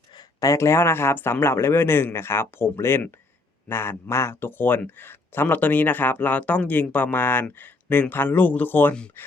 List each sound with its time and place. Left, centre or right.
0.3 s a man's voice: left